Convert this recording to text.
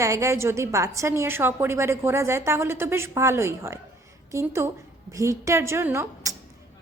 জায়গায় যদি বাচ্চা নিয়ে সপরিবারে ঘোরা যায় তাহলে তো বেশ ভালোই হয়, কিন্তু ভিড়টার জন্য।